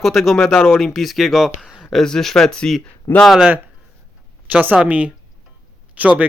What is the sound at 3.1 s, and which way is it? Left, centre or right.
Speech, left.